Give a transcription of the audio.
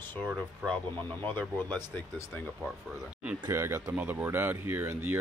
Sort of problem on the motherboard. Let's take this thing apart further. Okay, I got the motherboard out here, and the